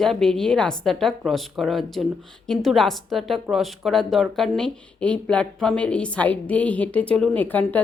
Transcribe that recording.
বেরিয়ে রাস্তাটা ক্রস করার জন্য। কিন্তু রাস্তাটা ক্রস করার দরকার নেই, এই প্ল্যাটফর্মের এই সাইড দিয়েই হেঁটে চলুন। এখানটা।